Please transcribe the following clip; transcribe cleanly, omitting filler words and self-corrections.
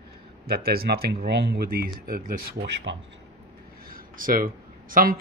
that there's nothing wrong with the swash pump. So some